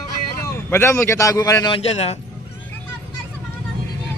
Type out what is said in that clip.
Madam, magkatago ka na naman dyan ha.